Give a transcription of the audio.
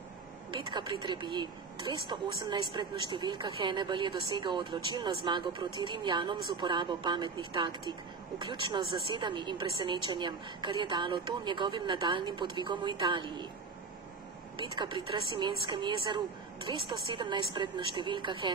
Bitka pri Trebiji, 218 pred N. Hannibal je dosegel odločilno zmago proti Rimljanom z uporabo pametnih taktik, vključno z zasedami in presenečenjem, kar je dalo ton njegovim nadaljnjim podvigom v Italiji. Bitka pri Trasimenskem jezeru, 217 pred N.